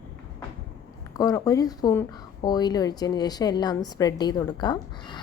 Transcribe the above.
ഒരു spoon oil ഒഴിച്ചതിന് ശേഷം എല്ലാം ഒന്ന് സ്പ്രെഡ് ചെയ്ത് കൊടുക്കാം.